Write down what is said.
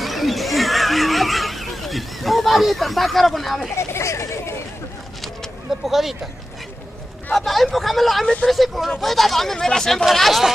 Uvarita, takarukuni, a ver. Una empujadita. Papá, empújamelo a mi triciclo. Cuidado, a mí me vas a empujar. Ahí está.